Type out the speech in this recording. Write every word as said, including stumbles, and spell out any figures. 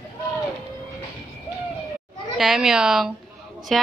Taemyong. Say.